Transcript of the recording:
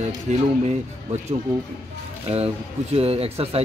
खेलों में बच्चों को कुछ एक्सरसाइज।